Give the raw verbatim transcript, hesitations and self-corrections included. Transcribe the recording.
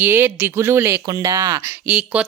ఏ దిగులు లేకుండా ఈ కొత్త.